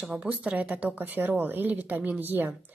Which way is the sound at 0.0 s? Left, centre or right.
Centre.